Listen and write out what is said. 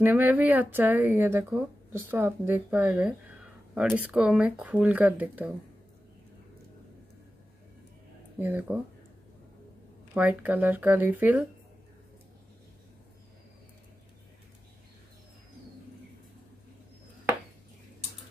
देखने में भी अच्छा है। ये देखो दोस्तों, आप देख पाए गए। और इसको मैं खोल कर देखता हूँ। ये देखो, वाइट कलर का रिफिल।